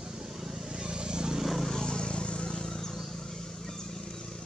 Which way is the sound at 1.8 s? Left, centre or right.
Left.